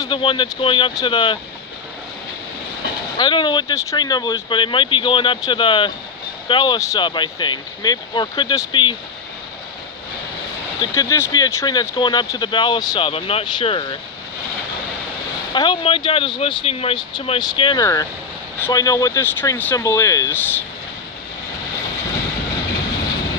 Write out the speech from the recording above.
Is the one that's going up to the... I don't know what this train number is, but it might be going up to the Balisub, I think. Maybe, or could this be... Could this be a train that's going up to the Balisub? I'm not sure. I hope my dad is listening to my scanner so I know what this train symbol is.